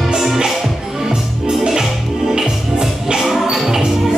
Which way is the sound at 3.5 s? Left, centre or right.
Centre.